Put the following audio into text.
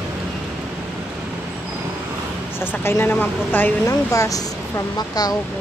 Sasakay na naman po tayo ng bus from Macau.